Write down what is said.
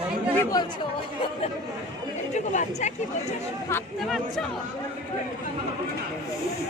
কি বলছো? এটুকু বাচ্চা কি বলছো, ভাবতে পারছো?